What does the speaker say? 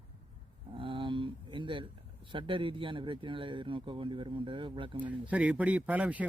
இந்த சட்ட ரீதியான பிரச்சனைகளை எதிர்நோக்க வேண்டி வரும் என்ற விளக்கம். சரி, இப்படி பல விஷயம்.